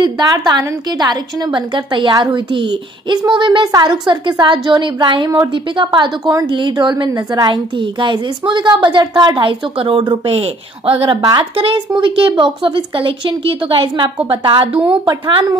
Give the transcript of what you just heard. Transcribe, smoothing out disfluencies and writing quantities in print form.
सिद्धार्थ आनंद के डायरेक्शन में बनकर तैयार हुई थी। इस मूवी में शाहरुख सर के साथ जॉन इब्राहिम और दीपिका पादुकोण लीड रोल में नजर आई थी। गाइस इस मूवी का बजट था 250 करोड़ रुपए। और अगर बात करें इस मूवी के box office collection की तो गाइस मैं आपको बता दूं पठान।